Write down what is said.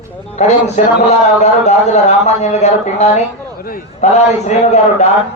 కడియం శివపుల్లారావు గారు, గాజుల రామాంజనేయులు గారు పింగాని, తలారి శ్రీను గారు డాన్.